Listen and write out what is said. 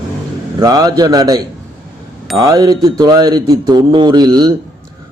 ராஜநடை 1990இல்.